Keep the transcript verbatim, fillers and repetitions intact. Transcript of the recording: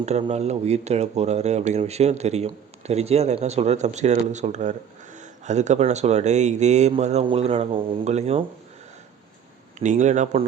மூன்றாம் நாளில் உயிர்த்தெழ போகிறாரு அப்படிங்கிற விஷயம் தெரியும். தெரிஞ்சு அதை என்ன சொல்கிறாரு, தம் சீடர்களுக்கு சொல்கிறாரு. அதுக்கப்புறம் என்ன சொல்கிறாரு, டேய் இதே மாதிரி தான் உங்களுக்கு நடக்கும், உங்களையும் நீங்களும் என்ன பண்ணுவீங்க.